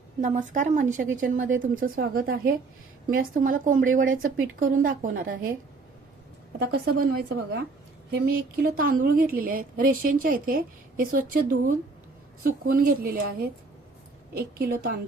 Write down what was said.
नमस्कार, मनीषा किचनमध्ये तुमचं स्वागत आहे. मी आज तुम्हाला कोंबडी वड्याचं पीठ करून दाखवणार आहे. आता कसं बनवायचं बघा. हे मी 1 किलो तांदूळ घेतलेले आहेत, रेशनचे आहेत. हे स्वच्छ धुवून सुकवून घेतलेले आहेत. 1 किलो तांदूळ.